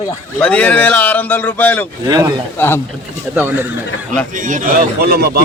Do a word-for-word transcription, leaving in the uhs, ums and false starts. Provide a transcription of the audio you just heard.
పదిహేను వేల ఆరు వందల రూపాయలు.